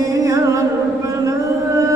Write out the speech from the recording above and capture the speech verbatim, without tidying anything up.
على الفلاح.